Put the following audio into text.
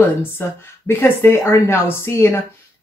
Because they are now seeing.